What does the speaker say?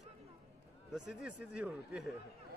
Да сиди, сиди уже, пей.